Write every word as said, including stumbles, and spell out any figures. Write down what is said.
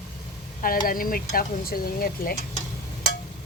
हळद आणि मीठ टाकून शिजून घेतलंय.